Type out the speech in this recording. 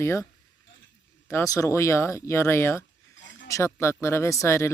Daha sonra o yağ yaraya, çatlaklara vesaire.